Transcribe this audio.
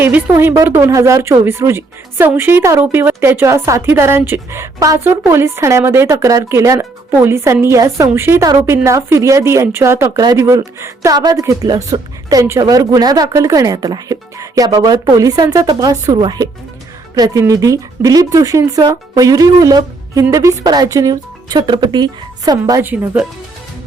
23 November 2024 रोजी संशयित आरोपी व त्याच्या साथीदारांची पाचोड पोलीस ठाण्यामध्ये तक्रार केल्यानं पोलिसांनी या संशयित आरोपींना फिर्यादी यांच्या तक्रारीवरून ताब्यात घेतलं असून त्यांच्यावर गुन्हा दाखल करण्यात आला आहे. याबाबत पोलिसांचा तपास सुरू आहे. प्रतिनिधी दिलीप जोशींसह मयुरी घोलप, हिंदवी स्वराज्य न्यूज, छत्रपती संभाजीनगर.